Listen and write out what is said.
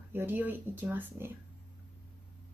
よりよいいきますね。